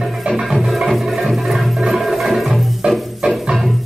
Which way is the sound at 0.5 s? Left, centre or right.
Centre.